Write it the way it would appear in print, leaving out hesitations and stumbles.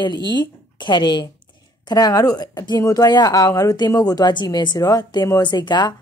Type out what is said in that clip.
ခက်တယ်။ ခဏငါတို့အပြင်ကိုသွားရအောင်ငါတို့သင်္ဘောကိုသွားကြည့်မယ်ဆိုတော့သင်္ဘောဆိပ်က။